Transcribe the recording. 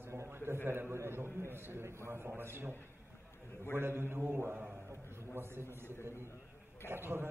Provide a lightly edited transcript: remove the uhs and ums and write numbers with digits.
Tout à fait à la mode aujourd'hui, puisque pour information, Voilà de Nos a, je crois, samedi cette année, 80.